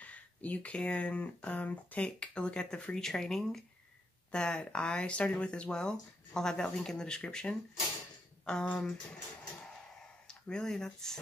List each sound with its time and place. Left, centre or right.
0.0 s speech: left; by 3.6 s centre
4.3 s speech: centre
8.7 s speech: centre